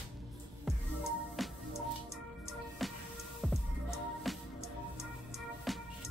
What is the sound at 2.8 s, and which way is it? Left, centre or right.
Music, centre.